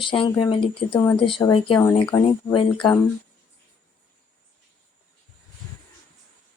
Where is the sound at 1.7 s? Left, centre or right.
Centre.